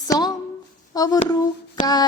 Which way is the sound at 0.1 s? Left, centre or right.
Centre.